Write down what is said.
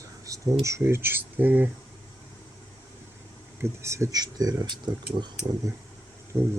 З тоншої частини 54, ось так виходить. Тут.